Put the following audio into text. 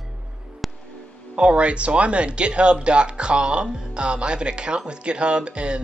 Alright, so I'm at github.com. I have an account with GitHub, and